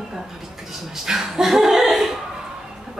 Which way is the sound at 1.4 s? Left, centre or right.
Centre.